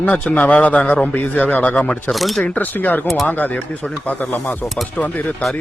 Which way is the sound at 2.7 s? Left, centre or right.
Left.